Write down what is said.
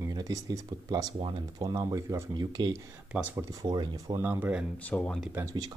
United States, put +1 and the phone number. If you are from UK, +44 and your phone number, and so on, depends which